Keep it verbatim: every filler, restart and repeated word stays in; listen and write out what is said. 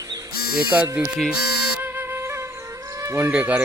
एकाच दिवशी one day कार्य.